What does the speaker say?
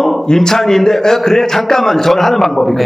임찬희인데, 그래, 잠깐만. 저는 하는 방법이.